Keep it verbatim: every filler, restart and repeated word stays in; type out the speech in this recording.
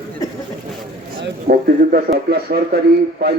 মুক্তিযোদ্ধা নকলা সরকারি।